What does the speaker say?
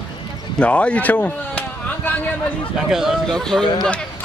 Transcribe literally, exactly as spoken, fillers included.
Nå, I to. Jeg gad altså godt prøve den der.